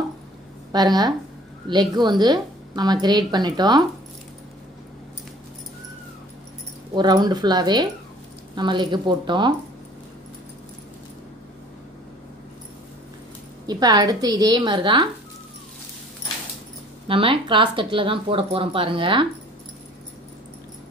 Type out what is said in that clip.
பாருங்கள், லெக்கு வந்து நம்ம கிரியேட் பண்ணிட்டோம். ஒரு ரவுண்டு ஃபுல்லாகவே நம்ம லெக்கு போட்டோம். இப்போ அடுத்து இதே மாதிரி தான் நம்ம கிராஸ் கட்டில் தான் போட போகிறோம். பாருங்கள்.